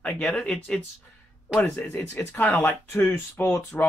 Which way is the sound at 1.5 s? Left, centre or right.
Left.